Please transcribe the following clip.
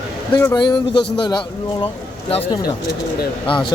നിങ്ങൾ ഡ്രൈവിംഗ് ഉദ്ദേശം എന്താ? ലാസ്റ്റ് ടൈമിനാ? ആ.